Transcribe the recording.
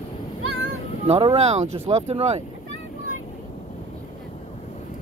Not around, just left and right.